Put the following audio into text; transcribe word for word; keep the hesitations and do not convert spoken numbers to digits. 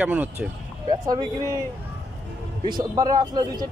কেমন হচ্ছে? বেচা বিক্রি বৃহস্পতিবারে আসলে দুই।